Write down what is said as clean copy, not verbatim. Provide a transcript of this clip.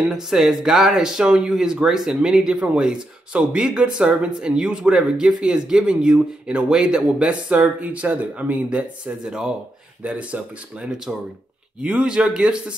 Says, God has shown you his grace in many different ways. So be good servants and use whatever gift he has given you in a way that will best serve each other. I mean, that says it all. That is self-explanatory. Use your gifts to